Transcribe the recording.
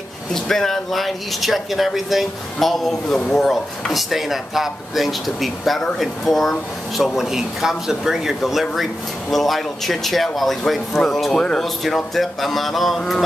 He's been online. He's checking everything all over the world. He's staying on top of things to be better informed. So when he comes to bring your delivery, a little idle chit-chat while he's waiting for a little Twitter. Post, you know, tip, I'm not on. Come